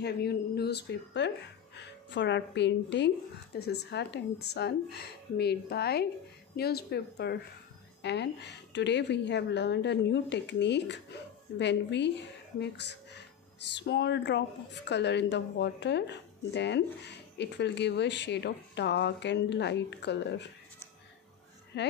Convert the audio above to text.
Have you newspaper for our painting. This is hut and sun made by newspaper, and today we have learned a new technique. When we mix small drop of color in the water, then it will give a shade of dark and light color, right?